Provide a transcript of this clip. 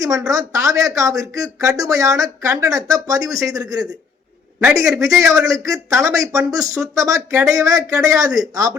நீதிமன்றம் தவெகவிற்கு கடுமையான கண்டனத்தை பதிவு செய்திருக்கிறது. நடிகர் விஜய் அவர்களுக்கு தலைமை பண்பு சுத்தமா கிடையவே கிடையாது.